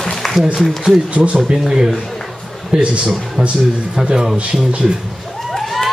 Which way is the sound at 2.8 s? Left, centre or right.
Right.